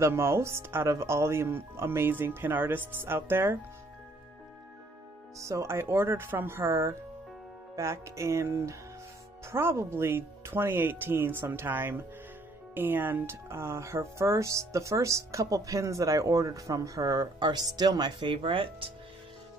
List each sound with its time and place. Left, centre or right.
0.0 s speech: right
5.4 s speech: right